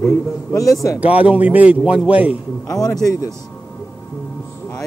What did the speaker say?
But listen. God only made one way. I want to tell you this. I